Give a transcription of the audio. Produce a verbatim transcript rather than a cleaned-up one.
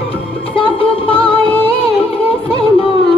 सबका एक।